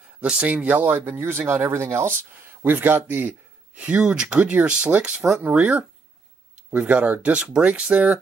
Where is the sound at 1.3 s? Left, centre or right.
Right.